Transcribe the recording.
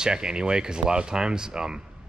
Check anyway, because a lot of times